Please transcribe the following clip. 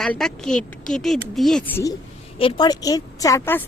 ডালটা কেটে দিয়েছি। এরপর এর চারপাশ।